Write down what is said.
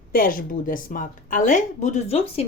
Теж буде смак, але будуть зовсім